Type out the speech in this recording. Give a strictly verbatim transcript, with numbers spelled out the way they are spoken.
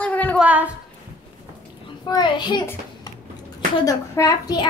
We're gonna go ask for a hint to the crafty.